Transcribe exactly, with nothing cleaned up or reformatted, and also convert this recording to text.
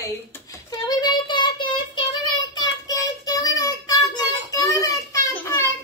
Can we make cupcakes? Can we make cupcakes? Can we make cupcakes? Can we make cupcakes?